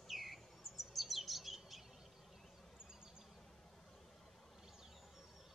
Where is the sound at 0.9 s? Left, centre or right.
Centre.